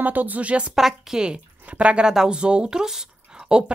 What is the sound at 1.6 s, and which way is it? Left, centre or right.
Speech, right.